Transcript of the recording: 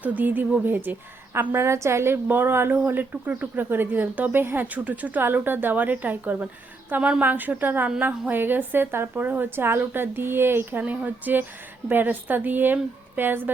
তো দিয়ে দিব ভেজে। আপনারা চাইলে বড় আলু হলে টুকরো টুকরো করে দিবেন, তবে হ্যাঁ ছোটো ছোটো আলুটা দেওয়ারে ট্রাই করবেন। তো আমার মাংসটা রান্না হয়ে গেছে। তারপরে হচ্ছে আলুটা দিয়ে এখানে হচ্ছে বেরেস্তা দিয়ে পেঁয়াজ।